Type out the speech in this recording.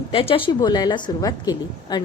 त्याच्याशी बोलायला सुरुवात केली. आणि.